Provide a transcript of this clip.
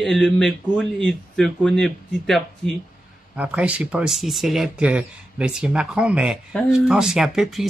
Et le mec cool, il se connaît petit à petit. Après, je suis pas aussi célèbre que M. Macron, mais je pense que je suis un peu plus.